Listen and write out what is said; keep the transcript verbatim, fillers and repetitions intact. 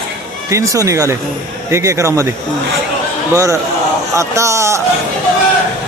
तीनशे निघाले एक एकरामध्ये. बरं, आता.